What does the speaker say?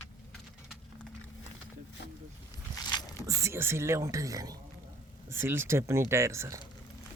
సిల్లే ఉంటుంది కానీ సిల్ stepney tyre sir.